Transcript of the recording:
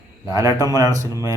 ലാലേട്ടൻ മലയാള സിനിമയിൽ.